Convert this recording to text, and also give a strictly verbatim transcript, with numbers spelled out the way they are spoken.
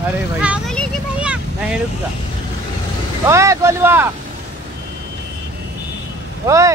अरे भाई। लीजिए भैया। नहीं, रुक जा। ओए गोलुआ, ओए।